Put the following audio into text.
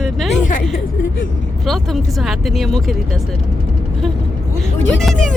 না? প্রথম কিছু হাতে নিয়ে মুখে দিতেছেন।